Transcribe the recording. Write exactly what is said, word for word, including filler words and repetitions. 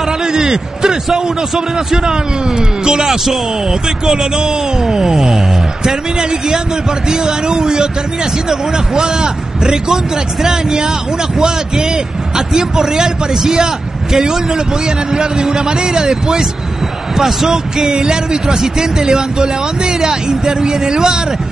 Saralegui, tres a uno sobre Nacional. Golazo de Colonó. Termina liquidando el partido Danubio, termina siendo como una jugada recontra extraña, una jugada que a tiempo real parecía que el gol no lo podían anular de ninguna manera. Después pasó que el árbitro asistente levantó la bandera, interviene el V A R.